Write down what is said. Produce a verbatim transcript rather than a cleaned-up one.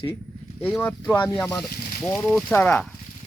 এইমাত্র আমি আমার বড় চারা।